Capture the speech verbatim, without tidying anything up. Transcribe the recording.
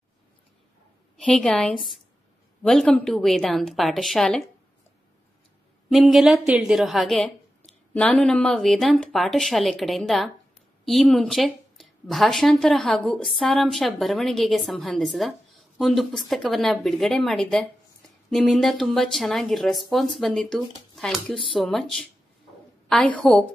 Hey guys, welcome to Vedant Pathashale. ನಿಮಗೆಲ್ಲ ತಿಳಿದಿರೋ ಹಾಗೆ ನಾನು ನಮ್ಮ ವೇದಾಂತ್ ಪಾಠಶಾಲೆ ಕಡೆಯಿಂದ ಈ ಮುಂಚೆ ಭಾಷಾಂತರ ಹಾಗೂ ಸಾರಾಂಶ ಬರವಣಿಗೆಗೆ ಸಂಬಂಧಿಸಿದ ಒಂದು ಪುಸ್ತಕವನ್ನು ಬಿಡುಗಡೆ ಮಾಡಿದ್ದೆ. ನಿಮ್ಮಿಂದ ತುಂಬ ಚೆನ್ನಾಗಿ ರೆಸ್ಪಾನ್ಸ್ ಬಂದಿತ್ತು. Thank you so much. I hope.